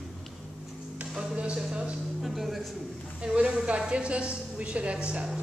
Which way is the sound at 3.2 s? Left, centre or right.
Centre.